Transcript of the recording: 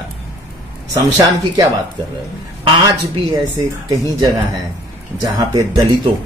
शमशान की क्या बात कर रहे हो? आज भी ऐसे कई जगह हैं जहां पे दलितों।